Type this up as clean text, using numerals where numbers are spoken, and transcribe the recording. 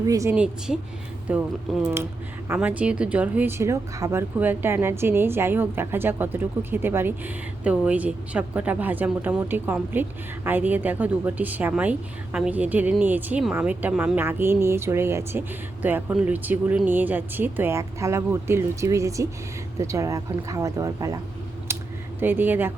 ভেজে নিচ্ছি। তো আমার যেহেতু জ্বর হয়েছিল, খাবার খুব একটা এনার্জি নেই, যাই হোক দেখা যাক কতটুকু খেতে পারি। তো এই যে সবকটা ভাজা মোটামুটি কমপ্লিট। আর এদিকে দেখো দুবাটি শ্যামাই আমি ঢেলে নিয়েছি, মামেরটা মামি আগেই নিয়ে চলে গেছে। তো এখন লুচিগুলো নিয়ে যাচ্ছি। তো এক থালা ভর্তি লুচি ভেজেছি। তো চলো এখন খাওয়া দাওয়ার পালা। তো এদিকে দেখো।